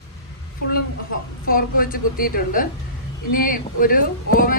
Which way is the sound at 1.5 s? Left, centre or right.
Left.